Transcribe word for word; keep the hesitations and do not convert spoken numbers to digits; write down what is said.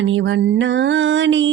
வண்ணானே.